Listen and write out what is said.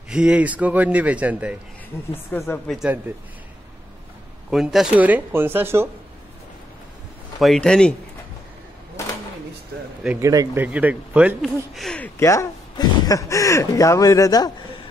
ये इसको कौन नहीं पहचानता है? इसको सब पहचानते. कोणता शो रे? कौन सा शो? पैठणी. ढक ढक ढक बोल. क्या क्या बोल रहा था?